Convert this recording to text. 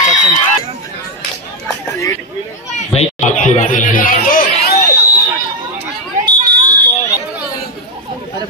भाई पुरानी है।